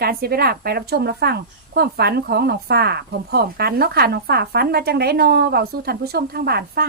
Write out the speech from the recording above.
การเสียเวลาไปรับชมรับฟังความฝันของน้องฟ้าพร้อมๆกันเนาะค่ะน้องฟ้าฝันมาจังไดนอเว้าสู่ท่านผู้ชมทางบ้านฟัง